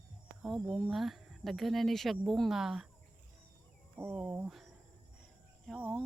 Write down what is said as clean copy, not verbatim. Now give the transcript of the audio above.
Oh, bunga. Daghan na ni siya bunga. Oh. Oo.